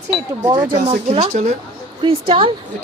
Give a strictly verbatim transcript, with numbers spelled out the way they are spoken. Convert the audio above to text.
একটু বড় যে মগগুলো ক্রিস্টালের। ক্রিস্টাল।